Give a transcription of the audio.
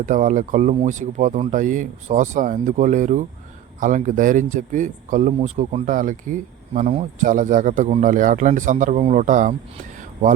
వాళ్ళ కళ్ళు మూసుకుపోతుంటాయి, శ్వాస అందుకోలేరు. వాళ్ళకి ధైర్యం చెప్పి కళ్ళు మూసుకోకుండా వాళ్ళకి మనము చాలా జాగ్రత్తగా ఉండాలి. అట్లాంటి సందర్భంలో.